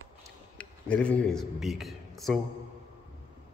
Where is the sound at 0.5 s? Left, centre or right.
Centre.